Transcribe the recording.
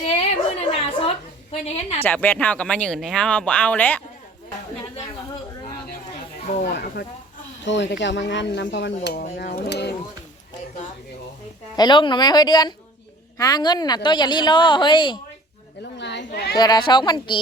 เด้ มื้อนั้นหน้าสด เพิ่นจะเห็นหน้า จากแบตเฮาก็มายื่นให้เฮา เฮาบ่เอาแล้ว บ่ เอาเขาโทรให้เขาเจ้ามางานนำ เพราะมันบ่เหงาแฮง ให้ลงหน่อยแม่เฮ้ยเดือน หาเงินน่ะ โตอย่าลีลอเฮ้ย ไปลงไลน์ เทื่อละ 2,000 กีบ